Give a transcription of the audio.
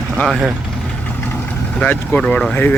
આ હે રાજકોટ વાળો હાઈવે.